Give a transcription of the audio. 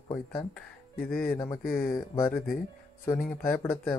போய்த்தான் இது நமக்கு வருது. ஸோ நீங்கள் பயப்பட.